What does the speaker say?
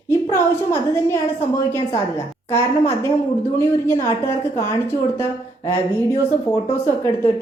ഇപ്രാവശ്യം അത് തന്നെയാണ് സംഭവിക്കാൻ സാധ്യത. കാരണം അദ്ദേഹം ഉടുതുണി ഉരിഞ്ഞ നാട്ടുകാർക്ക് കാണിച്ചു കൊടുത്ത വീഡിയോസും ഫോട്ടോസും ഒക്കെ എടുത്തിട്ട്.